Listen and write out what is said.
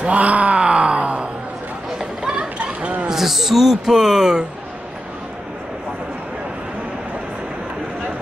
Wow! This is super.